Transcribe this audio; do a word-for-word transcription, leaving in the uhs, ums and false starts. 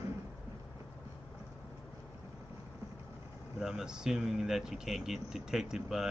But I'm assuming that you can't get detected by.